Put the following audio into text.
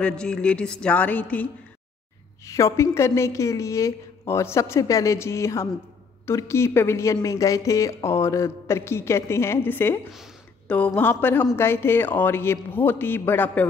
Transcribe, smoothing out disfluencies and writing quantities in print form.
जी ladies जा रही थी शॉपिंग करने के लिए। और सबसे पहले जी हम तुर्की पवेलियन में गए थे और तुर्की कहते हैं जिसे, तो वहाँ पर हम गए थे और ये बहुत ही बड़ा।